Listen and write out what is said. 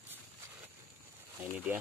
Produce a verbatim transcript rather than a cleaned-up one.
Nah, ini dia.